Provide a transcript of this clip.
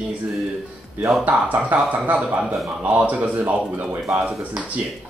竟是比较大、长大的版本嘛。然后这个是老虎的尾巴，这个是剑。